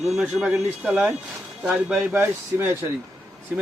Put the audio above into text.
নূর mansion market নিচতলায় 4/22 সিমাই শাড়ি।